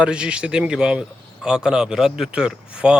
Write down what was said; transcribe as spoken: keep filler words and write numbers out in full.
Harici işte dediğim gibi abi, Hakan abi, radyatör, fan.